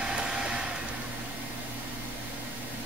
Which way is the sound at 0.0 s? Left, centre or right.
Centre.